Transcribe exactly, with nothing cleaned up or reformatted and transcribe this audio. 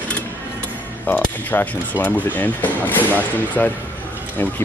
uh, contraction. So when I move it in, I'm see my extended side, and we keep